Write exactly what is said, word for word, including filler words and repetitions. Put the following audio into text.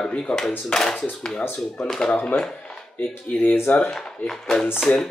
Barbie का pencil box है, इसको यहाँ से ओपन करा हूँ मैं। एक इरेजर, एक पेंसिल।